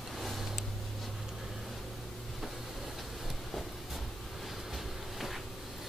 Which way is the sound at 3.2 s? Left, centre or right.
Centre.